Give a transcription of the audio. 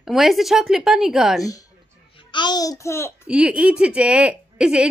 And where's the chocolate bunny gone? I ate it. You eat it? Is it in